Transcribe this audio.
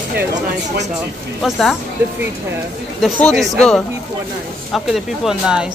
Here is nice and stuff. What's that? The food here. The food is good. The people are nice. Okay, the people are nice.